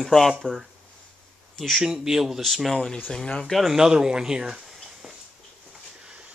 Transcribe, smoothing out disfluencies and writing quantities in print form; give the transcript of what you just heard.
Proper, you shouldn't be able to smell anything. Now I've got another one here.